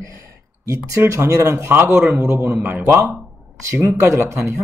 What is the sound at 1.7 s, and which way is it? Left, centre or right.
A man's voice, right.